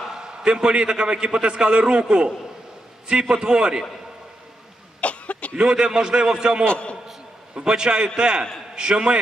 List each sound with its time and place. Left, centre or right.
0.0 s a man's voice: centre
4.9 s cough: left
5.5 s a man's voice: right
6.7 s a man's voice: left
7.5 s a man's voice: centre